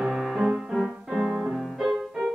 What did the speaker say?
(no speech)